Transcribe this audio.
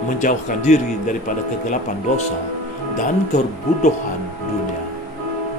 Menjauhkan diri daripada kegelapan dosa dan kebodohan dunia.